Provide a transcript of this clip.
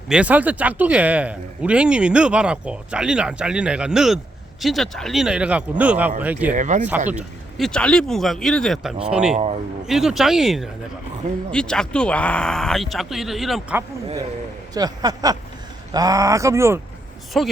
4살 때 짝두게 우리 형님이 넣어봐라고 잘리나 안 잘리나 해가 넣어 진짜 잘리나 이래갖고 넣어갖고 이렇게 대단히 삭도 잘리지. 이 잘리분가 이래 됐다 손이 아이고. 1급 장애인이라 내가 이 짝두 아 이 짝두 이러면 가쁘는데 자, 아 그럼 요 속이.